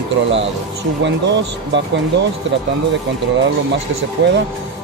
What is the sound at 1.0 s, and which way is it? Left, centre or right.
Speech, right.